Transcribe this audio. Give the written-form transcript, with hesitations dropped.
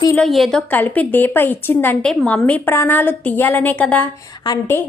ఏదో కలిపి దీప ఇచ్చిందంటే మమ్మీ ప్రాణాలు తీయాలనే కదా. అంటే.